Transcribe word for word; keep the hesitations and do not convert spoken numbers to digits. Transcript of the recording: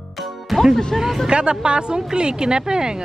Nossa, cheirosa. Cada passo um clique, né, Perrenga?